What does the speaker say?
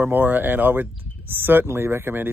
Mora, and I would certainly recommend.